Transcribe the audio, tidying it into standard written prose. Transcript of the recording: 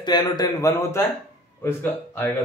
10 और 10 1 होता है और इसका आएगा।